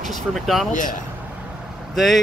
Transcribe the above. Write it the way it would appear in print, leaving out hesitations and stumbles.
For McDonald's? Yeah. They